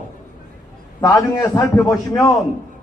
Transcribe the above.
나중에 살펴보시면.